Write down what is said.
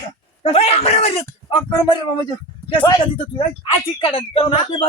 ওই আমার মারি। আপনার মারি মামা যে শিক্ষা দিত তুই। আই ঠিক কাটা দিতাম না।